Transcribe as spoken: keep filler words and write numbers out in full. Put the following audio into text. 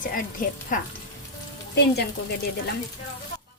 আর ঢেফা তিনজন কোকে দিয়ে দিলাম।